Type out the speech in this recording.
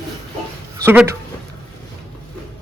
చూపెట్టు.